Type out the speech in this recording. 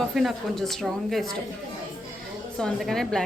Coffee నాకు కొంచెం స్ట్రాంగ్గా ఇష్టం, సో అందుకనే బ్లాక్.